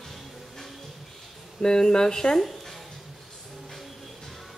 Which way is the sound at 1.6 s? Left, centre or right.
Left.